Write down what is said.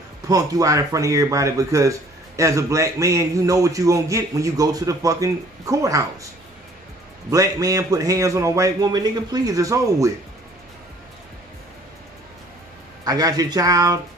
Punk you out in front of everybody, because as a black man, you know what you gonna get when you go to the fucking courthouse. Black man put hands on a white woman, nigga, please, it's over with. I got your child.